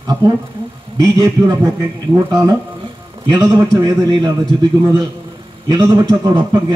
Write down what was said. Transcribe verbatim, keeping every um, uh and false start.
അപ്പോൾ B J പിയുടെ പോക്ക് എങ്ങോട്ടാണ്? ഇടതുപക്ഷ വേദനയിലാണ് ചിന്തിക്കുന്നത്. ഇടതുപക്ഷത്തോടൊപ്പം.